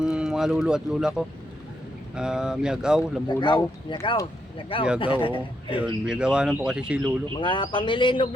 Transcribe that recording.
Mga lulo at lula ko. Miagao, Lambunao. Yagaw, Yagaw. Miagao, oo. Yun, Miagawanan po kasi si Lulo. Mga pamilya.